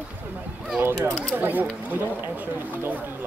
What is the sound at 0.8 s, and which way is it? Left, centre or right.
Speech, right.